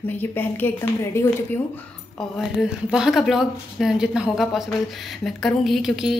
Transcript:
मैं ये पहन के एकदम रेडी हो चुकी हूँ और वहाँ का ब्लॉग जितना होगा पॉसिबल मैं करूँगी, क्योंकि।